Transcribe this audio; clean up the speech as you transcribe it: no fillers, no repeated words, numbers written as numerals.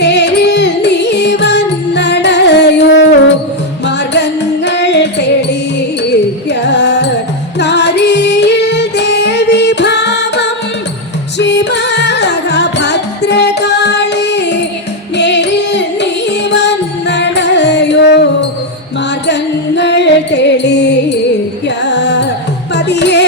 നേരിൽ നീ വന്നണയോ മാർഗങ്ങൾ തെളിയിക്കാൻ. നാരിയിൽ ദേവി ഭാവം ശ്രീമഹാഭദ്രകാളി, നേരിൽ നീ വന്നണയോ മാർഗങ്ങൾ തെളിയിക്കാൻ. പതിയെ.